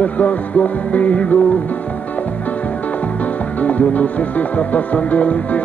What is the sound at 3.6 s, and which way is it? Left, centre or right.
Music, left.